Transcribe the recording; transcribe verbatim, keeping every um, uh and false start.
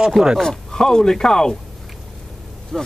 Kurek. Holy cow!